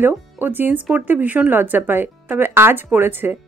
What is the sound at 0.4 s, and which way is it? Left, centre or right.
Speech, right.